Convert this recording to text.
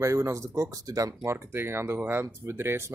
Ben Jonas de Kok, student marketing aan de HOGENT. Bedrijfsmanagement.